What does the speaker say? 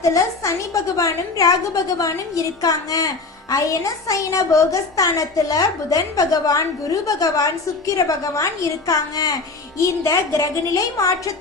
சனி பகவானும் ராகு பகவானும் இருக்காங்க. அயன சயன போகஸ்தானத்துல புதன் பகவான், குரு பகவான், சுக்கிர பகவான் இருக்காங்க. இந்த கிரகநிலை மாற்ற.